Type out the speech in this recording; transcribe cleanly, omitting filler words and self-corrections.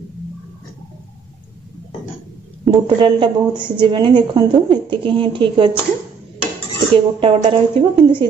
ବୁଟ ଡାଲିଟା ବହୁତ ସିଝିବନି, ଦେଖନ୍ତୁ ଏତିକି ହିଁ ଠିକ୍ ଅଛି। ଟିକେ ଗୋଟା ଗୋଟା ରହିଥିବ କିନ୍ତୁ।